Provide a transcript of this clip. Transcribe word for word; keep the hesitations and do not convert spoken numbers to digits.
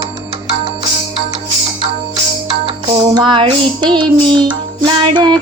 ओवाळीते मी लाड.